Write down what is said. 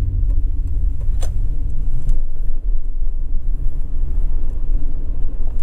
(no speech)